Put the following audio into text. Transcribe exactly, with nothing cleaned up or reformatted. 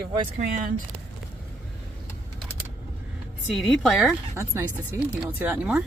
Voice command. C D player. That's nice to see. You don't see that anymore.